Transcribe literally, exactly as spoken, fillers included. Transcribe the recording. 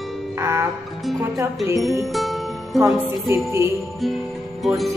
ap kontanple li kòm si se te Bondye.